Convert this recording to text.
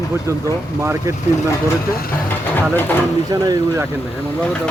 পর্যন্ত মার্কেট নির্মাণ করেছে, খালের কোনো নিশানা এগুলো রাখেন না, এমনভাবে।